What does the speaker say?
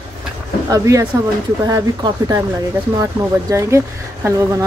अभी ऐसा बन चुका है, अभी काफ़ी टाइम लगेगा इसमें, 8-9 बज जाएंगे हलवा बना।